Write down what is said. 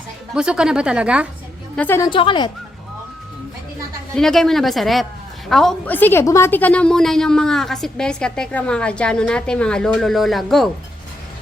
Busog ka na ba talaga? Nasaan ang chocolate? Linagay mo na ba sa rep? Ako, sige, bumati ka na muna ng mga kasitbels, katekra, mga kadyano natin, mga lolo, lola. Go!